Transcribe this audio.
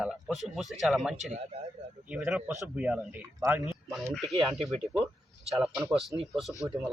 పసుపు పూస్తే చాలా మంచిది. ఈ విధంగా పసుపు పూయాలండి బాగా. మన ఒంటికి యాంటీబయాటిక్ చాలా పనికొస్తుంది ఈ పసుపు పూయటం వల్ల.